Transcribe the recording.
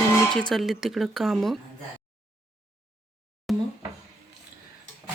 मम्मीची चालली तिकडं कामं.